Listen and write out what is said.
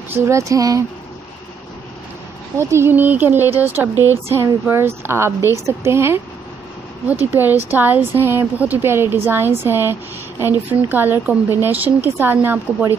खूबसूरत हैं, बहुत ही unique and latest updates हैं व्यूअर्स, आप देख सकते हैं। बहुत ही प्यारे स्टाइल्स हैं, बहुत ही प्यारे डिज़ाइंस हैं and different colour combination के साथ मैं आपको बॉडी।